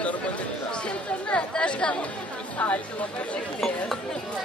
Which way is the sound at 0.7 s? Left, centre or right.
Left.